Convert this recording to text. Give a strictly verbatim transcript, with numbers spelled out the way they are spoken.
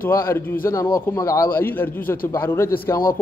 Arjuusadan waa ku magacaabay, ayil arjuusatu baxru rajaskan waa.